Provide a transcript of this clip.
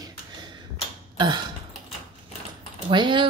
Well,